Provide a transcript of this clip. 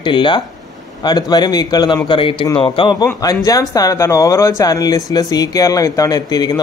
അടുത്ത് വരും വീക്കുകളിൽ നമുക്ക് റേറ്റിംഗ് നോക്കാം. അപ്പം അഞ്ചാം സ്ഥാനത്താണ് ഓവറോൾ ചാനൽ ലിസ്റ്റിൽ സീ കേരളം ഇത്തവണ എത്തിയിരിക്കുന്നത്.